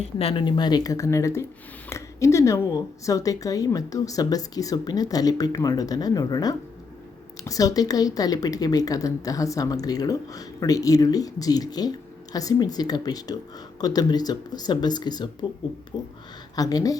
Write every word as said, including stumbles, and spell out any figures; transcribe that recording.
ನಾನು ನಿಮ್ಮ ರೇಖಾ ಕನ್ನಡತಿ. ಇಂದು ನಾವು ಸೌತೆಕಾಯಿ ಮತ್ತು ಸಬ್ಬಸ್ಗಿ ಸೊಪ್ಪಿನ ತಾಲಿಪೀಟ್ ಮಾಡೋದನ್ನು ನೋಡೋಣ. ಸೌತೆಕಾಯಿ ತಾಲಿಪೀಟಿಗೆ ಬೇಕಾದಂತಹ ಸಾಮಗ್ರಿಗಳು ನೋಡಿ: ಈರುಳ್ಳಿ, ಜೀರಿಗೆ, ಹಸಿಮೆಣಸಿಕಾಯಿ ಪೇಸ್ಟು, ಕೊತ್ತಂಬರಿ ಸೊಪ್ಪು, ಸಬ್ಬಸಿಗೆ ಸೊಪ್ಪು, ಉಪ್ಪು, ಹಾಗೆಯೇ.